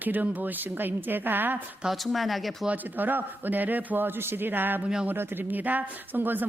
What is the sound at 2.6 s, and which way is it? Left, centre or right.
A woman's voice, right.